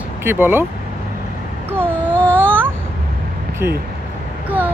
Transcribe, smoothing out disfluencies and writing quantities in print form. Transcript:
কি বলো? কি?